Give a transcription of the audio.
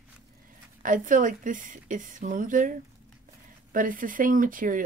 I feel like this is smoother, but it's the same material.